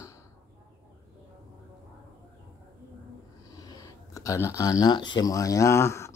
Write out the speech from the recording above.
Anak-anak semuanya.